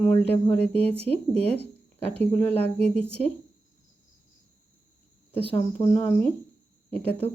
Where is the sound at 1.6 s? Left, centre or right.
Right.